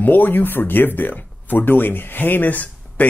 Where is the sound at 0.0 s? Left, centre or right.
Left.